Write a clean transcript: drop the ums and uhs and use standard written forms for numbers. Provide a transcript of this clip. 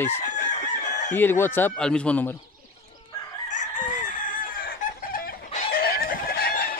Y el WhatsApp al mismo número.